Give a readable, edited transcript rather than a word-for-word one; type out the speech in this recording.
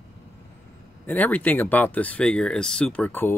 And everything about this figure is super cool.